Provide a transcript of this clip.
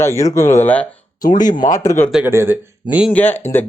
இருக்குங்கிறதுல துளி மாற்று கருத்தே கிடையாது. நீங்கள் இந்த